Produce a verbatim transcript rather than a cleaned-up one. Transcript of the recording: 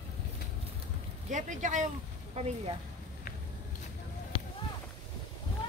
Jeffrey, tsaka yung pamilya.